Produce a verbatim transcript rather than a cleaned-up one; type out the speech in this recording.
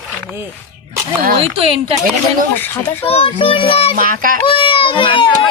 ওই তো এন্টারটেইনমেন্ট। মাকা মাকা।